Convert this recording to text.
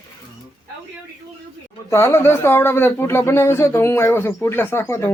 તો હાલો દોસ્તો, આપણા બધા પુડલા બનાવે છે, તો હું આવ્યો છું પુડલા શાખવા. તો.